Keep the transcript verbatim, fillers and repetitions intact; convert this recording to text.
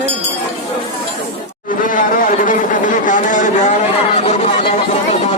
విజయ్ గారు, వారి కుటుంబ సభ్యులు, కామగారి దేవాలయ నిర్మాణం కొరకు నూట ఒక్క రూపాయలు.